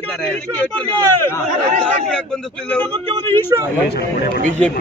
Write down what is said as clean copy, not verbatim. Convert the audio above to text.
BJP.